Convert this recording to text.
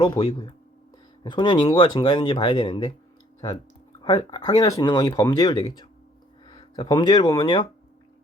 보이고요. 소년 인구가 증가했는지 봐야 되는데, 자, 확인할 수 있는 건 이 범죄율 되겠죠. 자, 범죄율 보면요.